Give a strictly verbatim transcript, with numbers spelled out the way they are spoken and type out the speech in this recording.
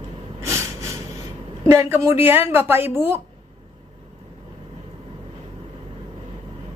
Dan kemudian Bapak Ibu,